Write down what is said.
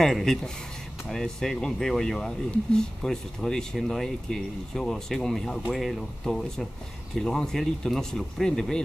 Parece, según veo yo ahí. Por eso estoy diciendo ahí que yo, según mis abuelos, todo eso, que los angelitos no se los prende vela.